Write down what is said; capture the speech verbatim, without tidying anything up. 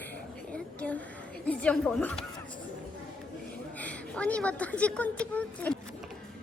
웃겨. 이지연 번호. 아니 맞다, 콘티포치.